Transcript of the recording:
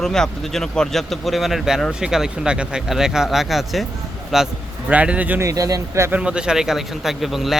রুমে আপনাদের জন্য পর্যাপ্ত পরিমাণের বেনারসি কালেকশন রাখা আছে। প্লাস ব্রাইডালের জন্য ইটালিয়ান ক্র্যাপের মধ্যে শাড়ি কালেকশন থাকবে এবং।